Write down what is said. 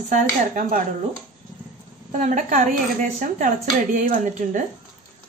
പഞ്ചസാര ചേർക്കാൻ പാടുള്ളൂ. അപ്പോൾ നമ്മുടെ കറി ഏകദേശം തിളച്ച് റെഡിയായി വന്നിട്ടുണ്ട്.